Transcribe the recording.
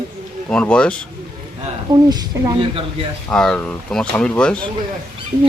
তোমার বয়স? 19 রানি। আর তোমার স্বামীর বয়স?